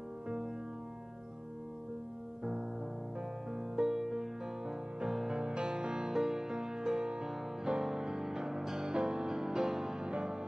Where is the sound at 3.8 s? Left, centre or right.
Centre.